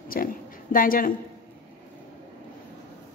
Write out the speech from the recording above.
चलें दाएं जानिब।